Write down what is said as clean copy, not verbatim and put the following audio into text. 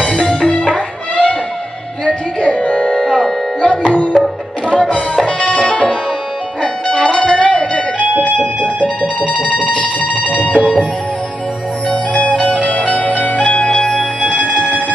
हाँ? ले ठीक है। हाँ, लव you, bye bye. आवत हे रे।